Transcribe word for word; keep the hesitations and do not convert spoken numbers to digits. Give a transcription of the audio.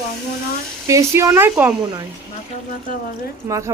কমও নয়, বেশিও নয় কমও নয়, মাখা মাখা ভাবে। মাখা।